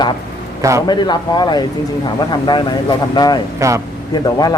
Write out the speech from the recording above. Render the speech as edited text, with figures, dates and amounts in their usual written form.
รับ ครับ เราไม่ได้รับเพราะอะไรจริง ๆ ถามว่าทำได้ไหมเราทำได้ ครับ เพียงแต่ว่า